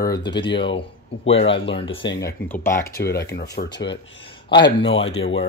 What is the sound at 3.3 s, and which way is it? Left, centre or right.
Speech, left.